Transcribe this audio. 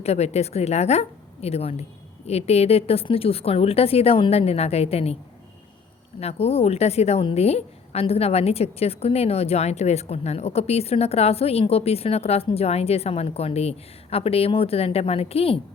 ఇట్లా పెట్టేసుకుని ఇలాగా ఇదిగోండి ఎటు ఏది ఎట్టు వస్తుందో చూసుకోండి. ఉల్టా సీదా ఉందండి నాకైతేని, నాకు ఉల్టా సీదా ఉంది, అందుకని అవన్నీ చెక్ చేసుకుని నేను జాయింట్లు వేసుకుంటున్నాను. ఒక పీస్లో ఉన్న క్రాసు ఇంకో పీస్లో ఉన్న క్రాస్ని జాయిన్ చేసామనుకోండి, అప్పుడు ఏమవుతుందంటే మనకి.